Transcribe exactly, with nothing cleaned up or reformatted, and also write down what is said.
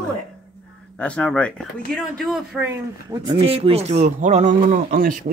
That's not right. Well, you don't do a frame with Let me squeeze through. Hold on, I'm gonna, I'm gonna squeeze.